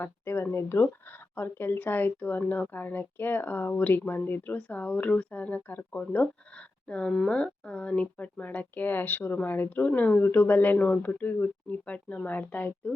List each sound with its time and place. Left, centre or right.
0.0 s speech: left
10.2 s speech: left